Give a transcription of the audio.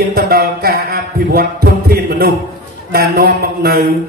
ទៅដល់ការអភិវឌ្ឍធនធានមនុស្សដែលនាំមកនូវ។